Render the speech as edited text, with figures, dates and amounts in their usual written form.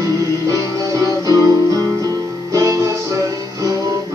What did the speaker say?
Ain't got no when the saints go.